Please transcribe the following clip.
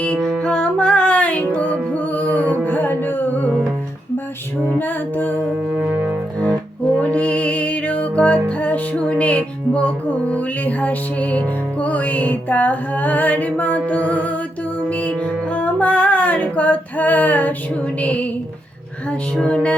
আমায় কভু ভালো বাসো না তো। অলির কথা শুনে বকুল হাসে, কই তাহার মতো তুমি আমার কথা শুনে হাসো না।